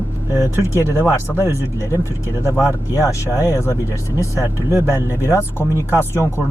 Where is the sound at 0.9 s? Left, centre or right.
Left.